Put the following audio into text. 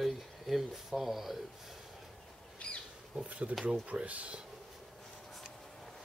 M5 off to the drill press.